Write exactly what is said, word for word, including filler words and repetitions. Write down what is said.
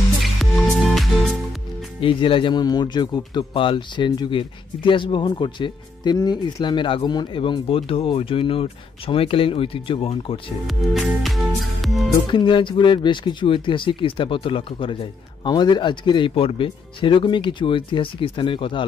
এই জেলা যেমন মৌর্য, গুপ্ত, পাল, সেন যুগের ইতিহাস বহন করছে, তেমনি ইসলামের আগমন এবং বৌদ্ধ ও জৈনর সময়কালীন ঐতিহ্য বহন করছে। দক্ষিণ দিনাজপুরের বেশ কিছু ঐতিহাসিক স্থাপত্য লক্ষ্য করা যায়। আমাদের আজকের এই পর্বে সেরকমই কিছু ঐতিহাসিক স্থানের কথা।